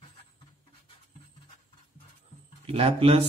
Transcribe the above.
Laplace.